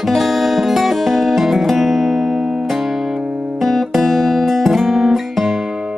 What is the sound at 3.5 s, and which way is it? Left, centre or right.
Guitar, centre.